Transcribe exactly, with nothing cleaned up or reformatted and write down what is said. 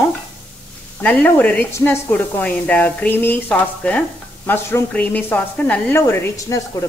நல்ல ஒரு ரிச்னஸ் கொடுக்கும் இந்த க்ரீமி சாஸ்க்கு, மஷ்ரூம் க்ரீமி சாஸ்க்கு நல்ல ஒரு ரிச்னஸ் கொடுக்கும்.